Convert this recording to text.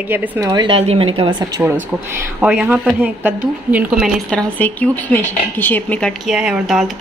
अब इसमें ऑयल डाल दिया, मैंने कहा बस अब छोड़ो उसको। और यहाँ पर हैं कद्दू, जिनको मैंने इस तरह से क्यूब्स में की शेप में कट किया है और दाल।